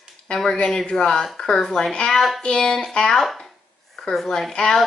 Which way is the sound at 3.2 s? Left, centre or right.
Centre.